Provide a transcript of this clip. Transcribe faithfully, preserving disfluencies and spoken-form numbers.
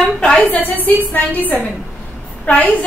Price আছে six ninety seven price.